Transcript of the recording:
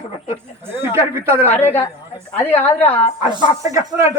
సిగ్గు అనిపిస్తుంది. అరే అది కాదురా. అది పక్క.